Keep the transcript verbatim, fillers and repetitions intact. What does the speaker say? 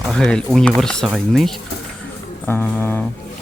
Гель універсальний. А,